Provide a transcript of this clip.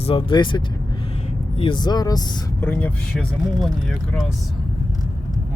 За 10. І зараз прийняв ще замовлення якраз.